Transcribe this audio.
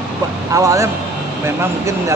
Awalnya memang mungkin.